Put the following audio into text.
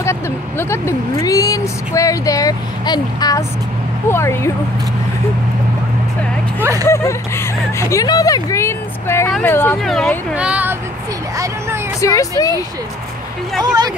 Look at the green square there and ask, who are you? You know the green square in my locker, right? I haven't seen it. I don't know your Seriously? combination. Oh, I